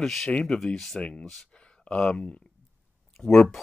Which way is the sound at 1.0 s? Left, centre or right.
Left.